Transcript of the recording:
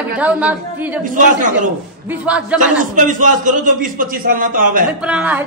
बिठाओ ना चीज। विश्वास ना करो, विश्वास जमा उस पर विश्वास करो जो 20-25 साल ना तो आवे। पुराना है।